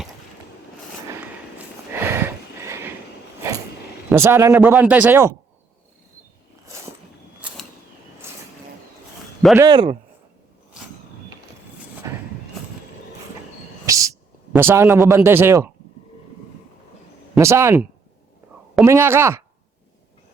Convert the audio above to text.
Nasaan ang nagbabantay sa'yo? Brother! Psst! Nasaan ang nagbabantay sa'yo? Nasaan? Uminga ka!